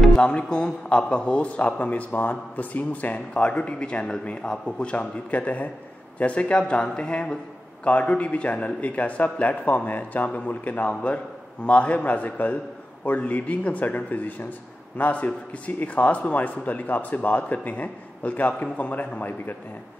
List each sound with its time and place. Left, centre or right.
0.2 s a man's voice: left
5.1 s a man's voice: left